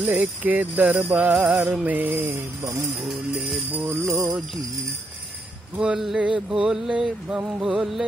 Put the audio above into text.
के दरबार में बम भोले बोलो जी, भोले भोले बम भोले।